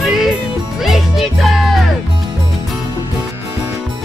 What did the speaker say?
Lichnice!